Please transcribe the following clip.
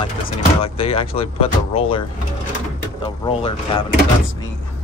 Like this anymore. Like they actually put the roller cabinet. That's neat.